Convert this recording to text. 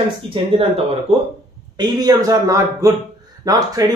కి చెందినంత వరకు EVMs are not good, not credible.